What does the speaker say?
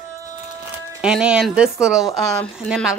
And then this little, and then my